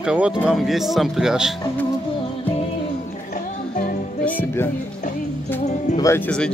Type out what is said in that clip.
Вот вам весь сам пляж. По себе. Давайте зайдем.